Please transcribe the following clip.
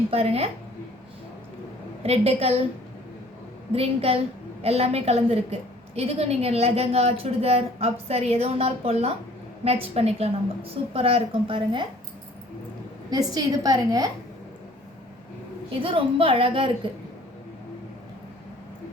பாருங்கள், ரெட்டு கல், க்ரீன் கல் எல்லாமே கலந்துருக்கு. இதுக்கு நீங்கள் லெகங்கா, சுடிதார், ஆஃப் சாரி எது ஒன்றாலும் போடலாம், மேட்ச் பண்ணிக்கலாம் நம்ம. சூப்பராக இருக்கும் பாருங்கள். நெக்ஸ்ட்டு இது பாருங்கள், இது ரொம்ப அழகாக இருக்குது.